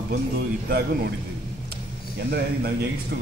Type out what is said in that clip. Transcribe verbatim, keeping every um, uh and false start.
ಬಂದು ಇದ್ದಾಗೂ ನೋಡಿದ್ದೀವಿ. ಅಂದರೆ ನನಗೆ ಎಷ್ಟು.